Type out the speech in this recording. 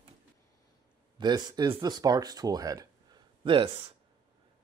This is the Sparks Toolhead. This